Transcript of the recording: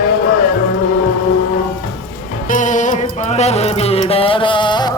పరుగిడరా.